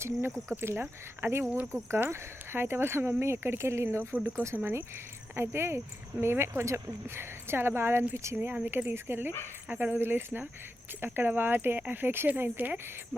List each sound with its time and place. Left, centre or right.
0.0 s speech: right
9.0 s speech: right